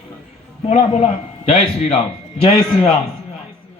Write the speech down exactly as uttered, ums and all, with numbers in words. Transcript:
बोला बोला. जय श्रीराम. जय श्रीराम.